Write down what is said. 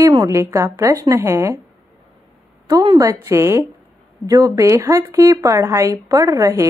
मुरली का प्रश्न है, तुम बच्चे जो बेहद की पढ़ाई पढ़ रहे।